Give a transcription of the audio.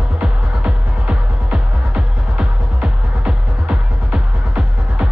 (no speech)